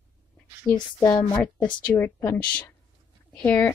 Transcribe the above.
Use the Martha Stewart punch here.